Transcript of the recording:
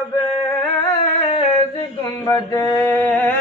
गुंबदे।